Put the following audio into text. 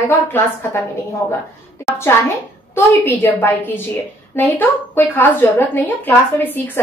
और क्लास खत्म ही नहीं होगा। तो आप चाहें तो ही पीडीएफ बाय कीजिए, नहीं तो कोई खास जरूरत नहीं है, क्लास में भी सीख सकते।